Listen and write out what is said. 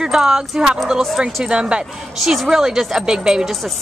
Dogs who have a little strength to them, but she's really just a big baby, just a